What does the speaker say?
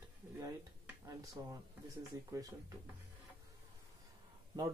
8 and so on. This is equation 2. Now